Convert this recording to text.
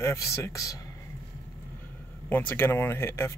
F6. Once again, I want to hit F.